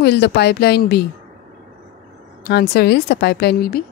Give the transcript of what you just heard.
Will the pipeline be? Answer is the pipeline will be